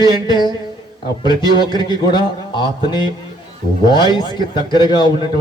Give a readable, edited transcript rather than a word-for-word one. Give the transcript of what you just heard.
అంటే ప్రతి ఒక్కరికి కూడా అతని వాయిస్ కి దగ్గరగా ఉన్నటువంటి.